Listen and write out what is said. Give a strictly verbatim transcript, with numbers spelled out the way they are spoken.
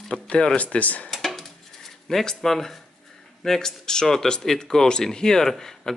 But there is this next one, next shortest, it goes in here, and.